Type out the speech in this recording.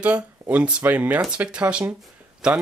Und zwei Mehrzwecktaschen. Dann